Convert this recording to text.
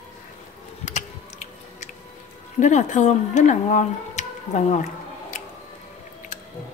Rất là thơm, rất là ngon và ngọt.